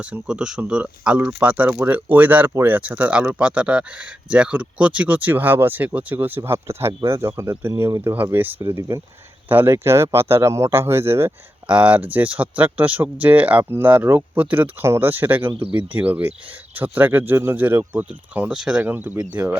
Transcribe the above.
কত সুন্দর আলুর পাতার উপরে ওয়েদার পড়ে আছে, অর্থাৎ আলুর পাতাটা যে এখন কচি কচি ভাব আছে, কচি কচি ভাবটা থাকবে না যখন আপনি নিয়মিতভাবে স্প্রে দিবেন। তাহলে কী হবে, পাতাটা মোটা হয়ে যাবে। আর যে ছত্রাকনাশক যে আপনার রোগ প্রতিরোধ ক্ষমতা সেটা কিন্তু বৃদ্ধি পাবে। ছত্রাকের জন্য যে রোগ প্রতিরোধ ক্ষমতা সেটা কিন্তু বৃদ্ধি পাবে।